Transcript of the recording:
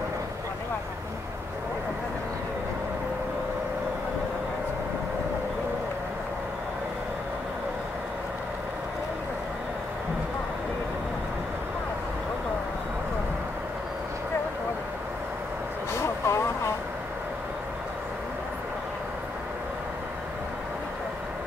話你話。